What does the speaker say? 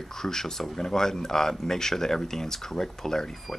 Crucial. So we're going to go ahead and make sure that everything is correct polarity for